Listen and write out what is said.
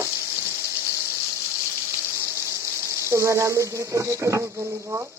এবার আমি ঢেকে ঢেকে ভেজে নিব।